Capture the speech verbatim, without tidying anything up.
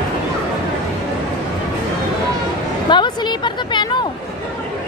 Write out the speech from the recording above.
बाबू sleeper तो पहनो।